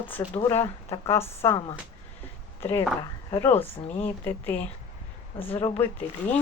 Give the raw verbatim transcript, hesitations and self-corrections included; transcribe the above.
Процедура така сама. Треба розмітити, зробити лінію.